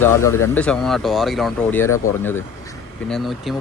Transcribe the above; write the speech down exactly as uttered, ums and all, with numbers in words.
Charge രണ്ട് ശതമാനം കേട്ടോ ആറ് കിലോമീറ്റർ ഓടിയാലോ കുറഞ്ഞത്. പിന്നെ നൂറ്റി.